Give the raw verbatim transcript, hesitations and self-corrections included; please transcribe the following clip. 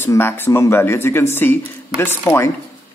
Maximum value. As you can see, this point.